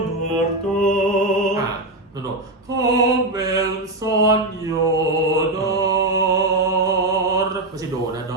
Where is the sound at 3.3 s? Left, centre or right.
Centre.